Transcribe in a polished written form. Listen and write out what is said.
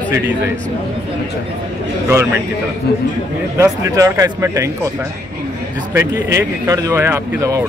Subsidies है इसमें government की तरफ से। ये 10 लीटर का इसमें टैंक होता है जिसपे कि 1 एकड़ जो है आपकी दवा।